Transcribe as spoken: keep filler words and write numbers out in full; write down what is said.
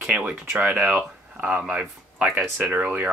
Can't wait to try it out. Um, I've, like I said earlier,